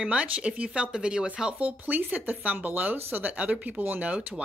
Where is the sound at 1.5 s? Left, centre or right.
Right.